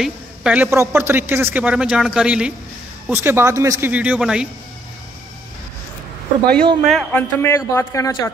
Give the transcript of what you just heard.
पहले प्रॉपर तरीके से इसके बारे में जानकारी ली, उसके बाद में इसकी वीडियो बनाई। और भाइयों, मैं अंत में एक बात कहना चाहता